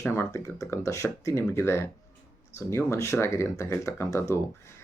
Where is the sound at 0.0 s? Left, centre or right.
Left.